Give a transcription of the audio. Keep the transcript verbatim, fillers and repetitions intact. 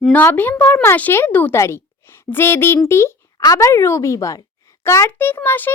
November মাসের দু তারিখ, যে দিনটি আবার রবিবার, কার্তিক মাসের।